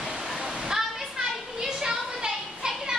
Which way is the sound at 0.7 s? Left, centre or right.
Centre.